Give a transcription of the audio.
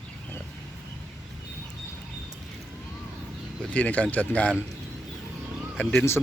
พื้นที่ในการจัดงาน แผ่นดินส